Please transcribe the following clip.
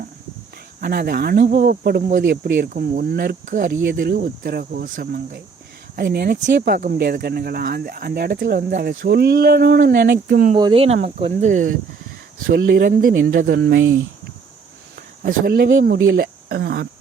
ஆனால் அதை அனுபவப்படும் போது எப்படி இருக்கும்? உன்னற்கு அரியதிரு உத்தர கோசமங்கை. அது நினச்சே பார்க்க முடியாது கண்ணுகளாம். அந்த இடத்துல வந்து அதை சொல்லணும்னு நினைக்கும் போதே நமக்கு வந்து சொல்லிறந்து நின்றதுண்மை. அது சொல்லவே முடியலை.